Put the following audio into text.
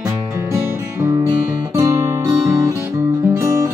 (no speech)